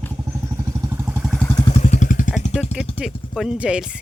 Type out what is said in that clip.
Advocate പൊൻജൈൽസ്.